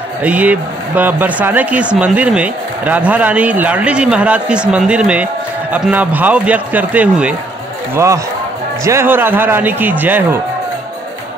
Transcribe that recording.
ये बरसाना की इस मंदिर में राधा रानी लाडली जी महाराज की इस मंदिर में अपना भाव व्यक्त करते हुए, वाह, जय हो राधा रानी की जय हो।